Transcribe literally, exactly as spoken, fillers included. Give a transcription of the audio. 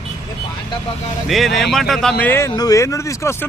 నేనేమంటా తమ్మి, నువ్వు ఏ నుండి తీసుకొస్తున్నావు?